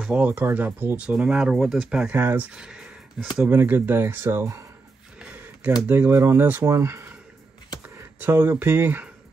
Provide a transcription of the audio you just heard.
All the cards I pulled, so no matter what this pack has, it's still been a good day. So got Diglett on this one, Togepi.